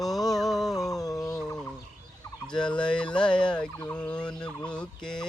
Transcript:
জ্বালাইলা আগুন বুকে।